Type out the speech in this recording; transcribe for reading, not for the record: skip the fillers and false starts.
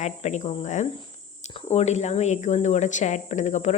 Add பண்ணிக்கோங்க. ஓடு இல்லாமல் எக் வந்து உடச்சி ஆட் பண்ணதுக்கப்புறம்.